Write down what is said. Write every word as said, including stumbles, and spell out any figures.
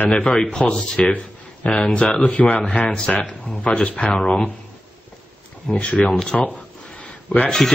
And they're very positive. And uh, looking around the handset, if I just power on, initially on the top, we actually